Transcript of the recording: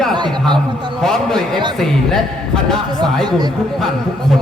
ญาติธรรมพร้อมด้วย FC และคณะสายบุญทุกท่านทุกคน